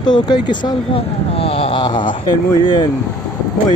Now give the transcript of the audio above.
Todo que hay que salva. Muy bien. Muy